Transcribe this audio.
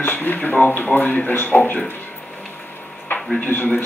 Speak about the body as object, which is an